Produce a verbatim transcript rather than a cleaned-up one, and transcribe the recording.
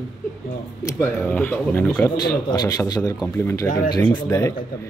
Menu card আসার সাথে সাথে কমপ্লিমেন্টারি একটা ড্রিঙ্কস দেয়।